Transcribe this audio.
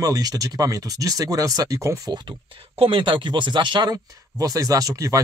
Lista de equipamentos de segurança e conforto. Comenta aí o que vocês acharam. Vocês acham que vai